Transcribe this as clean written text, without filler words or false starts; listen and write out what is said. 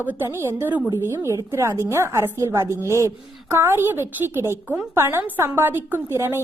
கவுத்தன்னு எந்த ஒரு முடிவையும் எடுத்துடாதீங்க அரசியல்வாதிகளே. காரிய வெற்றி கிடைக்கும். பணம் சம்பாதிக்கும் திறமை.